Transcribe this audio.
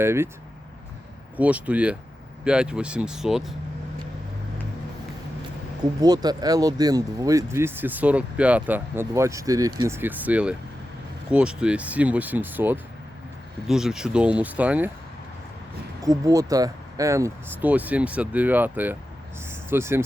Коштує 5800. Кубота L1 245 на 24 кінських сили коштує 7800. Дуже в чудовому стані. Кубота N179 170.